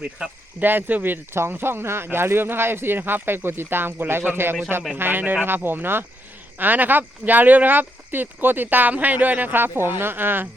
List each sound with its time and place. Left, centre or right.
0.6 s speech: right